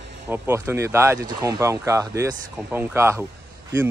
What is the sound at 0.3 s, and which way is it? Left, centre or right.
Speech, centre.